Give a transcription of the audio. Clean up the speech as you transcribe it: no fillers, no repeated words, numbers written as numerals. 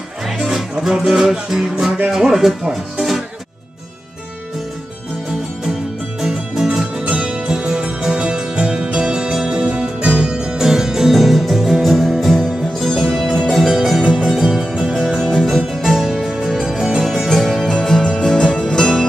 My brother, she's my gal. What a good class.